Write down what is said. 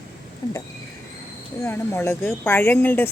ഉണ്ടോ? ഇതാണ് മുളക്. പഴങ്ങളുടെ.